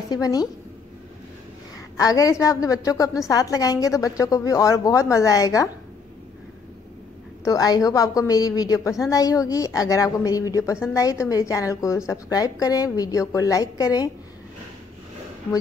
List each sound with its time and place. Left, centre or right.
0.1 s a woman's voice: centre
2.0 s a woman's voice: centre
7.4 s a woman's voice: centre